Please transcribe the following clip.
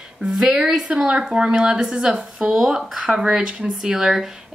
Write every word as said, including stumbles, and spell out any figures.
Very similar formula. This is a full coverage concealer.